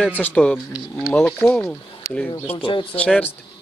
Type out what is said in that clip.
Это что, молоко или что? Получается, Шерсть?